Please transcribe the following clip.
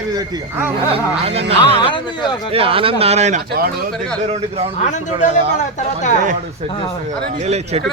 ఆనంద్ నారాయణ. వాడు దగ్గరుండి గ్రౌండ్ ఆనంద్ ఉండాలి మన తర్వాత. వాడు సెట్ చేస్తాడు కదా. లే, చెట్టు.